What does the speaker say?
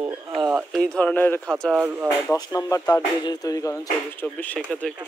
এই ধরনের খাঁচার 10 নম্বর তার দিয়ে যদি তৈরি করেন 24-24, সেক্ষেত্রে একটু